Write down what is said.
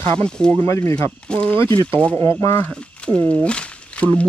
ขามันโผล่ขึ้นมาจากนี่ครับเอ้ยทีนี้ตอก็ออกมา โอ้ชุลมุ